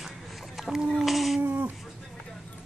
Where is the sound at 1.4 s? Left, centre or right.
Right.